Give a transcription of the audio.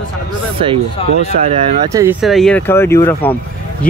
सही है, बहुत सारे आए हैं। अच्छा, जिस तरह ये रखा हुआ है ड्यूराफॉर्म, ये।